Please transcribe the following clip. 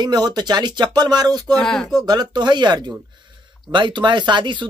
में हो तो 40 चप्पल मारो उसको। अर्जुन को गलत तो है ही अर्जुन भाई, तुम्हारे शादी।